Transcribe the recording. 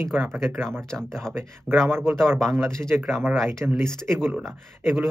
করেন আপনাকে গ্রামার জানতে হবে। গ্রামার বলতে আবার বাংলাদেশে যে grammar item list এগুলো না, এগুলো।